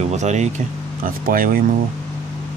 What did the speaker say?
В батарейке. Отпаиваем его.